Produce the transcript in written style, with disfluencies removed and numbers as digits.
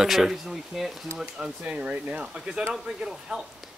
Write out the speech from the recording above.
Reason we can't do what I'm saying right now. Because I don't think it'll help.